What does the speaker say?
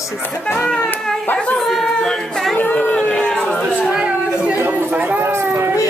Goodbye. Bye-bye. Bye, Austin. Bye-bye.